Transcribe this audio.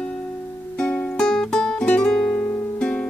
(no speech)